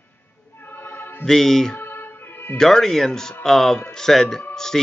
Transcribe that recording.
The guardians of said